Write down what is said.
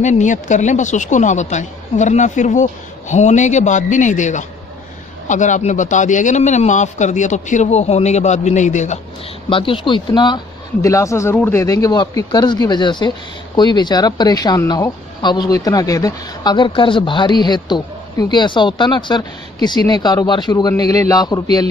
में नियत कर लें, बस उसको ना बताएं, वरना फिर वो होने के बाद भी नहीं देगा। अगर आपने बता दिया कि ना मैंने माफ़ कर दिया, तो फिर वो होने के बाद भी नहीं देगा। बाकी उसको इतना दिलासा ज़रूर दे देंगे वो आपके कर्ज़ की वजह से कोई बेचारा परेशान ना हो, आप उसको इतना कह दें। अगर कर्ज़ भारी है तो, क्योंकि ऐसा होता है ना अक्सर किसी ने कारोबार शुरू करने के लिए लाख रुपया।